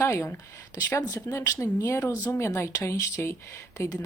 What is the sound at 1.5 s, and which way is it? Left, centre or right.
Speech, left.